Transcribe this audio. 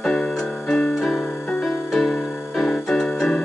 (no speech)